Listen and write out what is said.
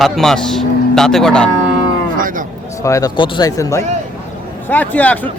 7 মাস। দাঁতে কটা? 6 দাঁত। কত চাইছেন ভাই? চাচ্ছি 100।